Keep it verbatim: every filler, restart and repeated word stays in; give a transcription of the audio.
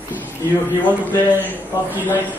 You he want to play P U B G Lite.